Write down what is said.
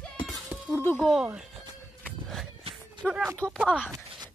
Vurdu, gol. Dönen topa.